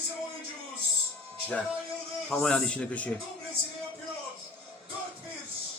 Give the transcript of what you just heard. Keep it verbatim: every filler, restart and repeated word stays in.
Bizim oyuncumuz. Güzel. Kenan Yıldız Tam ayağın içine köşeye. dublesini yapıyor. dört bir.